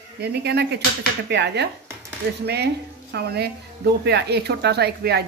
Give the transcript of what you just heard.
ये नहीं कहना कि छोटे छोटे प्याज है, तो इसमें हमने दो प्याज, एक छोटा सा एक प्याज।